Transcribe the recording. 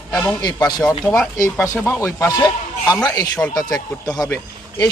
এবং এই পাশে, অথবা এই পাশে বা ওই পাশে আমরা এই শলটা চেক করতে হবে। এই।